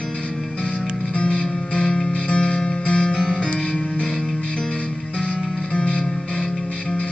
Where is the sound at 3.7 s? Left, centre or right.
Centre.